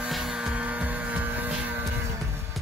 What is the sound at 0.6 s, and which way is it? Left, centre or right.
Vehicle, right.